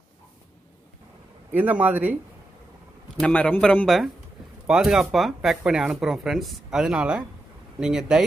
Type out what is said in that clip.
இந்த மாதிரி நம்ம ரொம்ப ரொம்ப பாதுகாப்பாக பேக் பண்ணி அனுப்புகிறோம் ஃப்ரெண்ட்ஸ். அதனால் நீங்கள்.